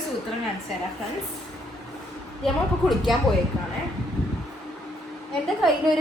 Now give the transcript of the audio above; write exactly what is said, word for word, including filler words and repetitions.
സൂത്രം കാണിച്ചു തരാം ഫ്രണ്ട്സ്. ഞമ്മളിപ്പോൾ കുളിക്കാൻ പോയേക്കാണേ. എന്റെ കയ്യിലൊരു.